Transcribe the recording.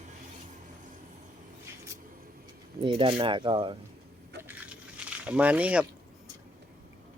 นี่ด้านหน้าก็ ประมาณนี้ครับ